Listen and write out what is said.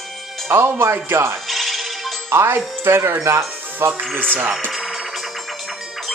Oh my god. I better not fuck this up.